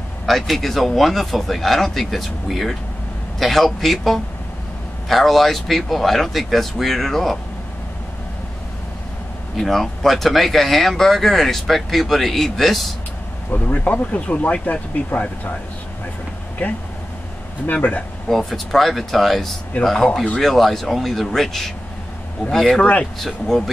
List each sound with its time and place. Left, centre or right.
0.3 s speech: centre
9.6 s speech: centre
13.5 s speech: left
13.8 s speech: left
17.6 s speech: left
18.3 s speech: centre
22.8 s speech: left
23.1 s speech: centre